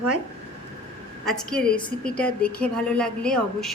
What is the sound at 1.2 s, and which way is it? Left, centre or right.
A woman's voice, centre.